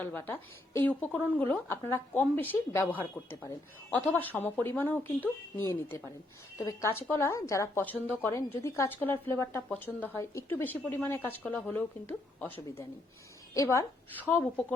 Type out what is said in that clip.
বাটা। এই উপকরণগুলো আপনারা কম বেশি ব্যবহার করতে পারেন অথবা সমপরিমাণেও কিন্তু নিয়ে নিতে পারেন। তবে কাঁচকলা যারা পছন্দ করেন, যদি কাঁচকলার ফ্লেভারটা পছন্দ হয়, একটু বেশি পরিমাণে কাঁচকলা হলেও কিন্তু অসুবিধা নেই। এবার সব উপকরণ।